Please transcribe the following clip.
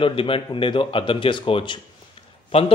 Demand ఉండేదో అర్థం చేసుకోవచ్చు.